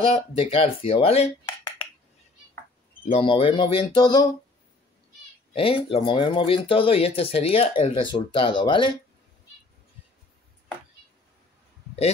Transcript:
De calcio, ¿vale? Lo movemos bien todo, ¿eh? Lo movemos bien todo y este sería el resultado, ¿vale?